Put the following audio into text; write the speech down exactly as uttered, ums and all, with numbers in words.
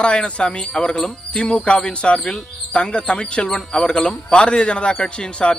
நாராயணசாமி அவர்களும், திமுகவின் சார்பில் தங்க தமிழ்ச்செல்வன் அவர்களும், பாரதிய ஜனதா கட்சியின் சார்பில்.